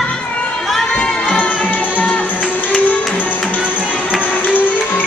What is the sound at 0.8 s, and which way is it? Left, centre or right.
Music, centre.